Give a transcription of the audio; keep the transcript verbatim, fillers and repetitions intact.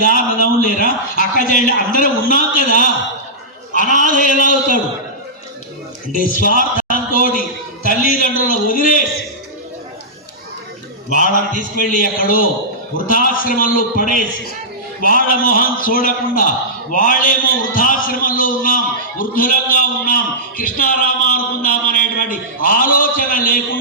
అన్నదమ్ములు లేరా, అక్క చెల్లె అందరూ ఉన్నాం కదా, అనాథ ఎలా అవుతాడు అంటే స్వార్థంతో తల్లిదండ్రులను వదిలేసి వాళ్ళని తీసుకువెళ్ళి ఎక్కడో వృద్ధాశ్రమంలో పడేసి వాళ్ళ మొహం చూడకుండా, వాళ్ళేమో వృద్ధాశ్రమంలో ఉన్నాం, వృద్ధులంగా ఉన్నాం, కృష్ణారామ అనుకుందాం అనేటువంటి ఆలోచన లేకుండా.